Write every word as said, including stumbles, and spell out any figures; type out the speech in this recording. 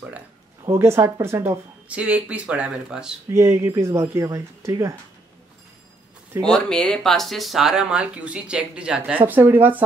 पड़ा है, हो गया साठ परसेंट ऑफ। सिर्फ एक पीस पड़ा है मेरे पास, ये एक ही पीस बाकी है भाई, ठीक है ठीक है। और मेरे पास से सारा माल Q C checked जाता है। सबसे बड़ी बात।